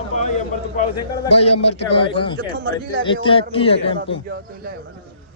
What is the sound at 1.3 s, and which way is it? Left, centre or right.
A man's voice, left.